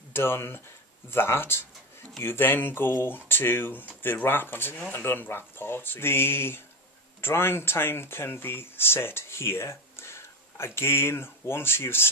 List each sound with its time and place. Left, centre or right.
0.1 s speech: left